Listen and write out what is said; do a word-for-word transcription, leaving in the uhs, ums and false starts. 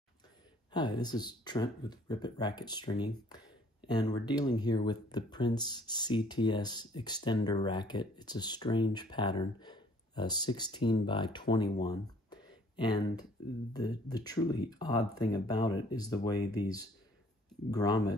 Hi, this is Trent with Rip It Racket Stringing, and we're dealing here with the Prince C T S Extender Racket. It's a strange pattern, uh, sixteen by twenty-one, and the, the truly odd thing about it is the way these grommets